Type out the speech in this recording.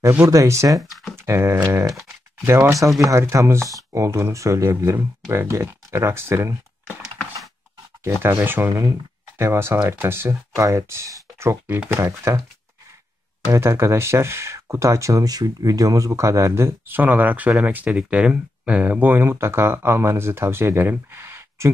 Ve burada ise devasal bir haritamız olduğunu söyleyebilirim. Ve Rockstar'ın GTA 5 oyunun devasal haritası gayet çok büyük bir harita. Evet arkadaşlar, kutu açılmış videomuz bu kadardı. Son olarak söylemek istediklerim, bu oyunu mutlaka almanızı tavsiye ederim. Çünkü